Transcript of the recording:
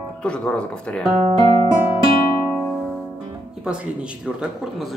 Тоже два раза повторяем. И последний четвертый аккорд мы